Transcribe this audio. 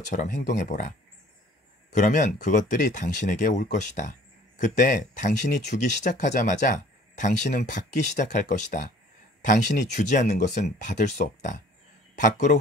것처럼 행동해보라. 그러면 그것들이 당신에게 올 것이다. 그때 당신이 주기 시작하자마자 당신은 받기 시작할 것이다. 당신이 주지 않는 것은 받을 수 없다. 밖으로.